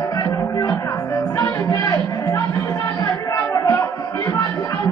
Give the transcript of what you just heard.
Wuli o kan, n'a min kɛra ye, nafigi saraka, n'i b'a bɔ dɔrɔn, i b'a di anw.